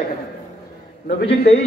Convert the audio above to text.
নবীজি 23।